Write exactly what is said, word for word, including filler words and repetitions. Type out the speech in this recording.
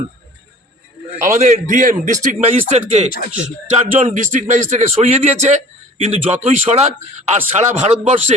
আমাদের DM, district ম্যাজিস্ট্রেটকে, চারজন district ম্যাজিস্ট্রেটকে সরিয়ে দিয়েছে। কিন্তু যতই সরাক, আর সারা ভারতবর্ষে।